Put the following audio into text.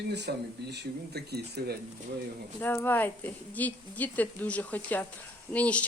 Він не самий більший, він такий середній, давай його. Давайте. Діти дуже хочуть. Нині ще.